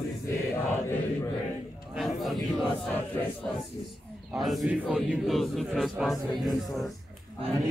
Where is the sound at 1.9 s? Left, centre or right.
Centre.